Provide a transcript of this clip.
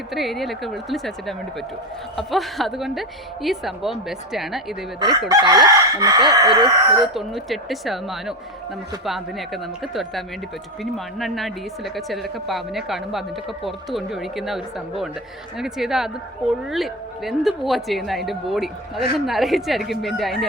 ഇത്ര ഏരിയയിലൊക്കെ വെളുത്തുള്ളി ചതച്ചിടാൻ വേണ്ടി പറ്റും. അപ്പോൾ അതുകൊണ്ട് ഈ സംഭവം ബെസ്റ്റാണ്. ഇത് വിതറി കൊടുത്താൽ നമുക്ക് ഒരു 98% നമുക്ക് പാമ്പിനെയൊക്കെ നമുക്ക് തുരത്താൻ വേണ്ടി പറ്റും. പിന്നെ മണ്ണെണ്ണ, ഡീസലൊക്കെ ചിലരൊക്കെ പാമ്പിനെ കാണുമ്പോൾ അതിന്റെയൊക്കെ പുറത്ത് കൊണ്ട് ഒഴിക്കുന്ന ഒരു സംഭവമുണ്ട്. അങ്ങനെയൊക്കെ ചെയ്താൽ അത് പൊള്ളി വെന്ത് പോവുക ചെയ്യുന്ന അതിന്റെ ബോഡി. അതൊക്കെ നരകിച്ചായിരിക്കും പിന്നെ അതിന്റെ.